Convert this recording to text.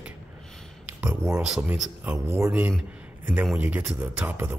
But war also means a warning. And then when you get to the top of the